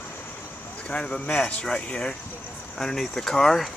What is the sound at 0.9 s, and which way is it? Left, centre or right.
Speech, left.